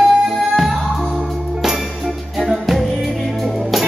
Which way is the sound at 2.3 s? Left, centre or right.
Centre.